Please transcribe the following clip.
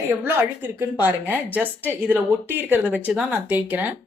எவ்வளோ அழுக்கு இருக்குன்னு பாருங்க. ஜஸ்ட் இதுல ஒட்டி இருக்கிறத வச்சு தான் நான் தேய்க்கிறேன்.